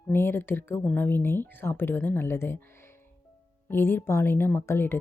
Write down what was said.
நேரத்திற்கு உணவினை சாப்பிடுவது நல்லது. எதிர்பாலின மக்களிடத்தில்.